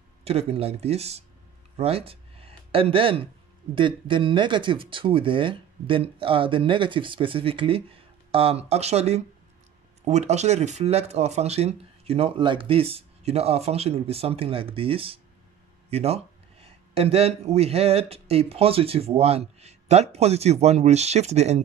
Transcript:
It would have been like this, right? And then the negative 2 there, then the negative specifically, actually would actually reflect our function, like this. Our function will be something like this. And then we had a positive 1. That positive 1 will shift the